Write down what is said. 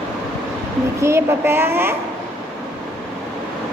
देखिए ये पपैया है।